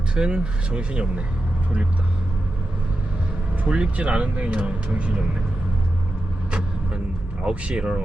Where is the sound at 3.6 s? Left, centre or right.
Right.